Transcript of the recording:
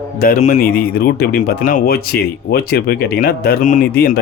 தர்மநீதி. இது ரூட் எப்படின்னு பார்த்தீங்கன்னா ஓச்சேரி போய் கேட்டிங்கன்னா தர்மநீதி என்ற